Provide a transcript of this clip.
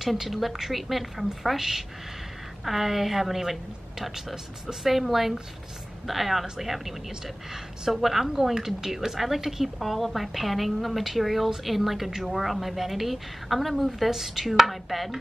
Tinted Lip Treatment from Fresh. I haven't even touched this. It's the same length. I honestly haven't even used it. So what I'm going to do is I like to keep all of my panning materials in like a drawer on my vanity. I'm gonna move this to my bed.